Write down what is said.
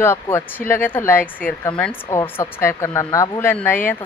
आपको अच्छी लगे तो like, share, comments और सब्सक्राइब करना ना भूलें। नए हैं तो।